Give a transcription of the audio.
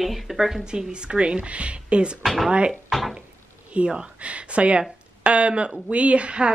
The broken TV screen is right here. So yeah, we have.